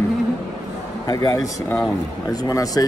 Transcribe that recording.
Hi guys, I just want to say